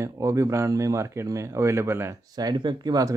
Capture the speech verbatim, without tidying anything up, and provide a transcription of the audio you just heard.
और भी ब्रांड में मार्केट में अवेलेबल है। साइड इफेक्ट की बात।